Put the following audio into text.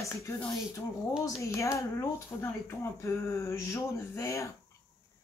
C'est que dans les tons roses et il y a l'autre dans les tons un peu jaune, vert.